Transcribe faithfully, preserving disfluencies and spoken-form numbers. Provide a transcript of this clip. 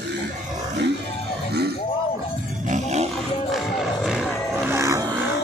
(no speech)